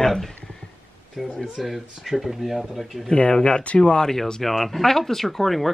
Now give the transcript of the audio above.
I was gonna say it's tripping me out that I can hear. Yeah, we got two audios going. I hope this recording works.